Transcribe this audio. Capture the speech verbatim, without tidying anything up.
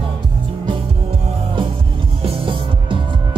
To read the words you use.